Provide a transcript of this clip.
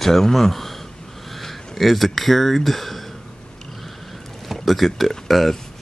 I don't know. Here's the card. Look at the